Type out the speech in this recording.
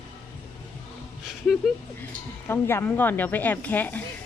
ต้องย้ำก่อนเดี๋ยวไปแอบแคะ